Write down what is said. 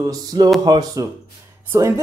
Slow Hustle. So in